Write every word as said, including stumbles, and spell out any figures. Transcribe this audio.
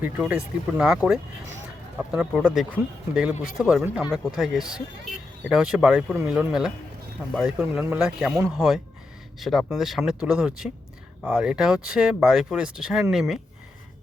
ভিডিওটা স্কিপ না করে আপনারা পুরোটা দেখুন, দেখলে বুঝতে পারবেন আমরা কোথায় এসেছি। এটা হচ্ছে বারুইপুর মিলন মেলা। বারুইপুর মিলন মেলা কেমন হয় সেটা আপনাদের সামনে তুলে ধরছি। আর এটা হচ্ছে বারুইপুর স্টেশনে নেমে।